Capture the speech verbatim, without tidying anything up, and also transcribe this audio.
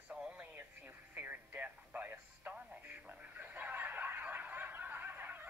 Only if you fear death by astonishment.